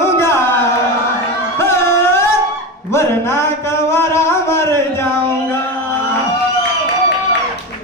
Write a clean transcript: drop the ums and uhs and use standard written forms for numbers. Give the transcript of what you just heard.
वरना कवारा मर जाऊंगा।